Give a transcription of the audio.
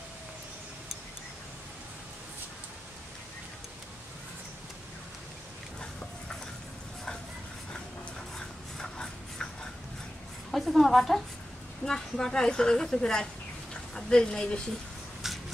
হয়েছে তোমার বাটা? না, বাটা হয়েছে, হয়ে গেছে প্রায়, আর দেরি নাই বেশি।